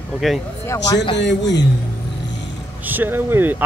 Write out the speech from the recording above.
Ok. Sí, aguanta. Chele Will. Chele Will.